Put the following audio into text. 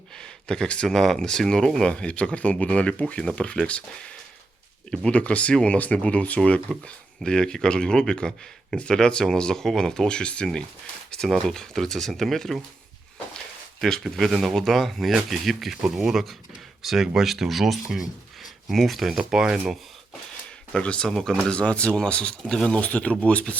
Так як стіна не сильно ровна, гіпсокартон буде на ліпухі, на перфлекс. І буде красиво, у нас не буде цього, як деякі кажуть, гробіка. Інсталяція у нас захована в толщі стіни. Стіна тут 30 см. Теж підведена вода, ніяких гібких подводок. Все, як бачите, в жорсткою, муфтою напаяно. Так же само каналізація у нас 90 трубою.